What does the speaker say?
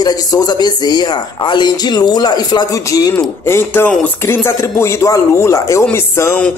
De Souza Bezerra, além de Lula e Flávio Dino. Então, os crimes atribuídos a Lula é omissão,